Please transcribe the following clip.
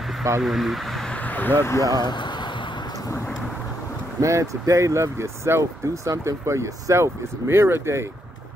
For following me. I love y'all. Man, today, love yourself. Do something for yourself. It's mirror day.